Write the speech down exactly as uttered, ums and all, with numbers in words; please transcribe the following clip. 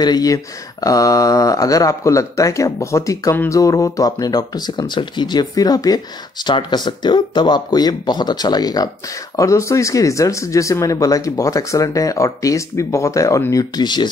रहिए। अगर आपको लगता है कि आप बहुत ही कमज़ोर हो तो अपने डॉक्टर से कंसल्ट कीजिए, फिर आप ये स्टार्ट कर सकते हो, तब आपको ये बहुत अच्छा लगेगा। और दोस्तों इसके रिजल्ट्स जैसे मैंने बोला कि बहुत एक्सेलेंट है और टेस्ट भी बहुत है और न्यूट्रिशियस।